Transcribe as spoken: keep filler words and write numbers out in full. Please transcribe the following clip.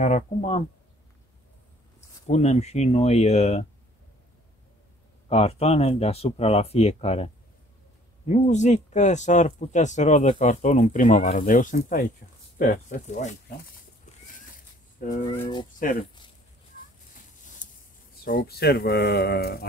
Iar acum punem și noi uh, cartoane deasupra la fiecare. Nu zic că s-ar putea să roadă cartonul în primăvară, dar eu sunt aici. Sper să fiu aici. Să observ. Să observ.